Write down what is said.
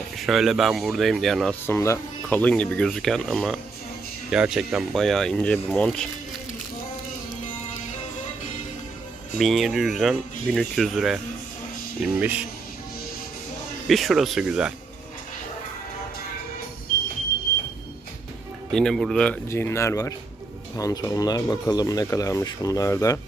Şöyle ben buradayım diyen aslında kalın gibi gözüken ama gerçekten bayağı ince bir mont. 1700'den 1300 liraya inmiş. Bir şurası güzel. Yine burada jeanler var. Pantolonlar. Bakalım ne kadarmış bunlar da.